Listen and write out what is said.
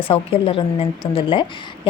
ಸೌಖ್ಯ ಉಲ್ಲರ್ ನೆಂತೊಂದುಲ್ಲೆ.